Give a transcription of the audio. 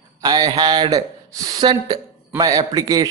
I had sent my application.